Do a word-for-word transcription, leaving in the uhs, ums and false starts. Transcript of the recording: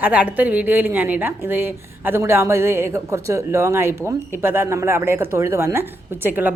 അത് അടുത്തൊരു വീഡിയോയിൽ ഞാനിടാം. ഇത് അതും കൂടി ആകുമ്പോൾ ഇത് കുറച്ച് ലോങ് ആയി പോകും. ഇപ്പോൾ അതാ നമ്മൾ അവിടെയൊക്കെ തൊഴുത് വന്ന് ഉച്ചയ്ക്കുള്ള.